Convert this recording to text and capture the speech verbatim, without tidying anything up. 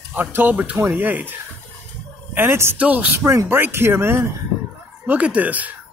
October twenty-eighth, and it's still spring break here, man. Look at this.